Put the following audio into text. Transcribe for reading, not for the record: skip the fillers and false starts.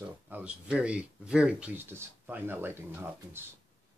So I was very, very pleased to find that Lightnin Hopkins.